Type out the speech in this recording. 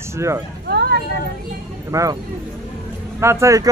湿了，有没有？那这一个。